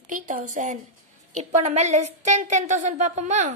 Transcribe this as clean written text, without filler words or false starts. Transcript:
50,000. இப்போ நம்ம less than 10,000 பார்ப்போமா?